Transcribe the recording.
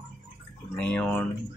Neon.